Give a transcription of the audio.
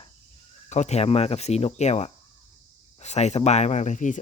เขาแถมมากับสีนกแก้วอะ ใส่สบายมากเลยพี่